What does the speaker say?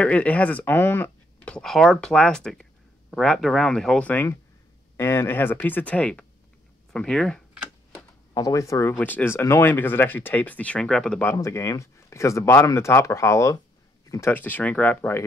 It has its own hard plastic wrapped around the whole thing, and it has a piece of tape from here all the way through, which is annoying because it actually tapes the shrink wrap at the bottom of the games, because the bottom and the top are hollow. You can touch the shrink wrap right here.